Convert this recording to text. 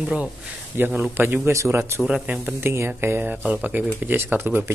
Bro, jangan lupa juga surat-surat yang penting ya, kayak kalau pakai BPJS, kartu.